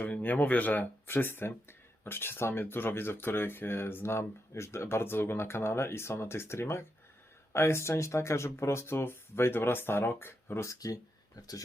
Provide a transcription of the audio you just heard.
Nie mówię, że wszyscy. Oczywiście tam jest dużo widzów, których znam już bardzo długo na kanale i są na tych streamach. A jest część taka, że po prostu wejdą raz na rok, ruski, jak ktoś.